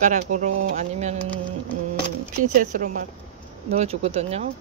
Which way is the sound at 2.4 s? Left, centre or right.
Right.